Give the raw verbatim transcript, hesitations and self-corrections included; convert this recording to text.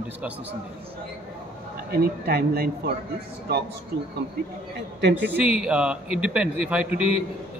Discuss this in Delhi. Any timeline for these talks to complete? Uh, Tentative? See, uh, it depends. If I today